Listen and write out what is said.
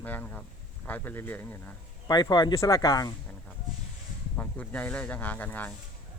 แม่นครับขายไปเรื่อยๆอย่างนี้นะ ไปพรอยุสลากลาง แม่นครับบางจุดใหญ่เลยยังหากันง่าย